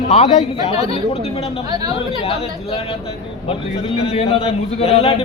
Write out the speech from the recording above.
ಹಾಗಾಗಿ ಯಾವಾಗಲೂ ಕೊಡ್ತೀವಿ ಮೇಡಮ್. ನಮ್ಮ ಯಾವ್ದೇ ಜಿಲ್ಲಾಡಳಿತ ಆಯ್ತು, ಬಟ್ ಇದರಿಂದ ಏನಾದ್ರೂ ಮುಜುಗರ. ಎಲ್ಲ.